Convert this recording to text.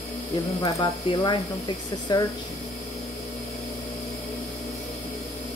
Ele não vai bater lá, então tem que ser certinho.